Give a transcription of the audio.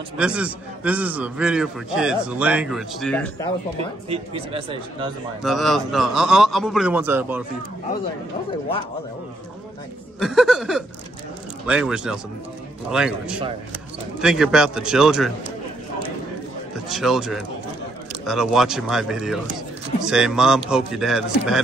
This is a video for kids. The language, dude. That was for mine? Piece of SH. No, that was mine. No, that was no. I'm opening the ones that I bought for you. I was like, wow. I was like, oh, nice. Language, Nelson. Language. Sorry. Think about the children. The children that are watching my videos. Say, Mom, poke your dad is bad.